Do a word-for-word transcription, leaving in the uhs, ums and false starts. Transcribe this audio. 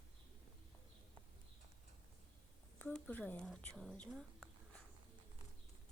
Bu buraya açılacak.